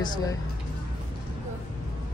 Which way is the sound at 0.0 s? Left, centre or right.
Centre.